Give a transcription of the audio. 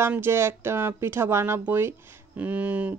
যে একটা পিঠা বানাবোই।